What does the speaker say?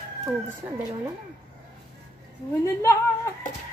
Ubos na, dalawa na lang. Dalawa na lang.